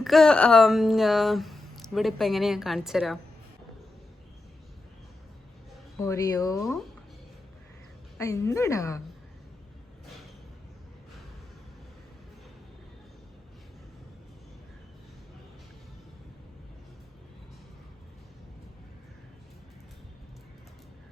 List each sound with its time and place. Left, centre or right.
0.0 s speech: centre
6.0 s speech: centre
8.2 s speech: centre